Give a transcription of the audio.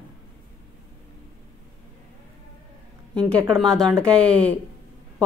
ఇంకెక్కడ మా దొండకాయ.